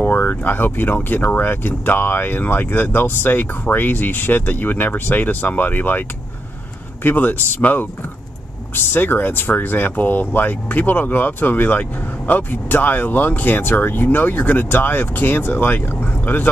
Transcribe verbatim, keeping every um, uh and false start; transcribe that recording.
Or I hope you don't get in a wreck and die. And like they'll say crazy shit that you would never say to somebody. Like people that smoke cigarettes, for example, like people don't go up to them and be like, I hope you die of lung cancer, or you know you're gonna die of cancer. Like, I just